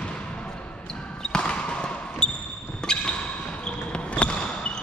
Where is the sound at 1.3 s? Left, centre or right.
Centre.